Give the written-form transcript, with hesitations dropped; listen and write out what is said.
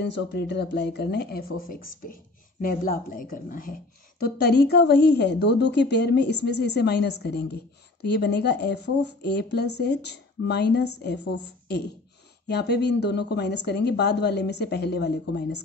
Operator apply करना है F of x पे, नेबला अप्लाई करना है। तो तरीका वही है, दो दो के पेयर में इसमें से इसे माइनस करेंगे तो ये बनेगा f of a plus h minus f of a। यहाँ पे भी इन दोनों को माइनस करेंगे, बाद वाले में से पहले वाले को माइनस।